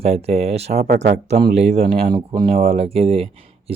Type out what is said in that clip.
అయితే చేపకు రక్తం లేదని అనుకునే వాళ్ళకి ఇది.